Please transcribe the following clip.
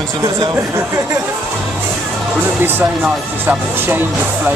Myself. Wouldn't it be so nice just to have a change of flavour?